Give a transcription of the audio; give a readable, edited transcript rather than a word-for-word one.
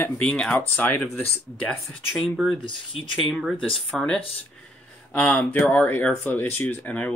Being outside of this death chamber, this heat chamber, this furnace, there are airflow issues, and I will.